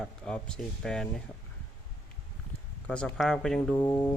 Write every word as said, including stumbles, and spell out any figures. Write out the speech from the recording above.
Of Japan นี่ครับ ก็สภาพก็ยังดู